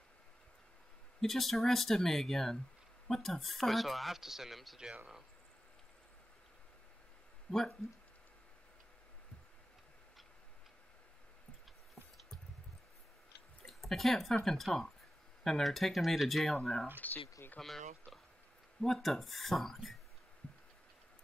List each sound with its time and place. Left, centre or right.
1.2 s speech: centre
7.5 s speech: centre
13.7 s a sound: centre
14.4 s speech: centre
17.0 s speech: left
17.6 s speech: centre